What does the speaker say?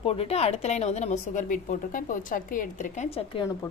போட்டுட்டு அடுத்த லைனை வந்து நம்ம சுகர் பீட் போட்டிருக்கோம். இப்போ சக்கரி எடுத்திருக்கேன், சக்கரி ஒன்று போட்டு.